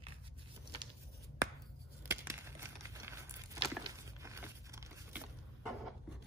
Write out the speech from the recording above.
(no speech)